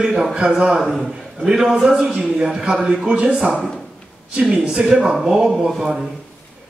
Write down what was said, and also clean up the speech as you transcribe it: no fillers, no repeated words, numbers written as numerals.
လေးတောင်ခံစားရသေးတယ်။အမေဒေါ်အောင်ဆန်းစုကြည်နေရတခါတလေကိုချင်းစာပြီးကြည့်မိစိတ်ထဲမှာမောမောသွားတယ်။